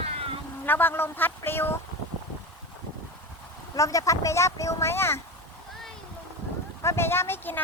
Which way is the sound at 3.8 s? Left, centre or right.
Left.